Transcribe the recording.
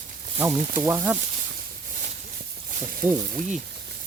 เอ้ามีตัวครับ โอ้โห